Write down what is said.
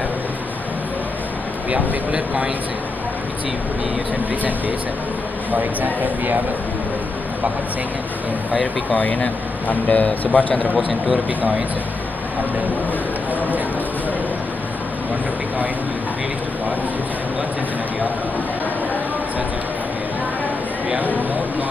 We have peculiar coins which we use in recent days. For example, we have Bhagat Singh in 5 rupee coin and Subhash Chandra Bose in 2 rupee coins and 1 rupee coin released for birth centenary of Sir Jawaharlal Nehru. We have more.